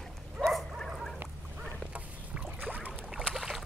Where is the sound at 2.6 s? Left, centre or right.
Right.